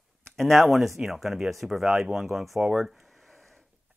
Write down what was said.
And that one is, going to be a super valuable one going forward.